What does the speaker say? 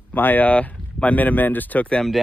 My Minutemen just took them down.